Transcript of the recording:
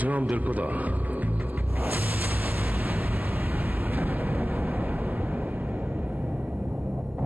생각하면 될 거다.